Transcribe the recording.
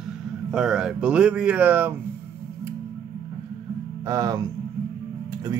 All right, Bolivia. If you